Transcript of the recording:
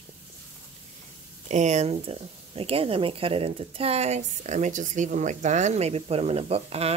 And again, I may cut it into tags. I may just leave them like that. Maybe put them in a book.